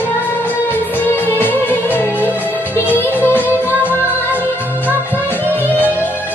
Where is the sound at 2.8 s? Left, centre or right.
Right.